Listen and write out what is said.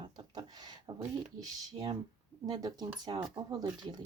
Тобто ви іще не до кінця оволоділи.